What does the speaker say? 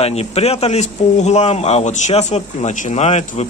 Они прятались по углам, а вот сейчас вот начинают